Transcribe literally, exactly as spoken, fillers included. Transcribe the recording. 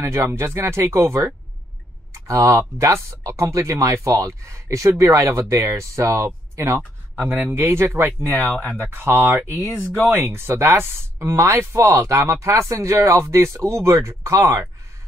Do, I'm just gonna take over. Uh, that's completely my fault. It should be right over there. So, you know, I'm gonna engage it right now and the car is going. So that's my fault. I'm a passenger of this Uber car.